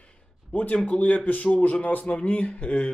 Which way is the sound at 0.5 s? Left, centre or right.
Left.